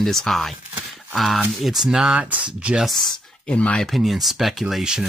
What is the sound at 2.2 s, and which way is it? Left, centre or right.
Speech, right.